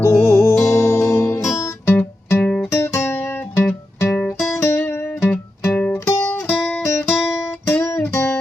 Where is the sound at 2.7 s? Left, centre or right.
Left.